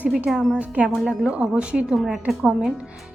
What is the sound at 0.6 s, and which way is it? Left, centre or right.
Speech, right.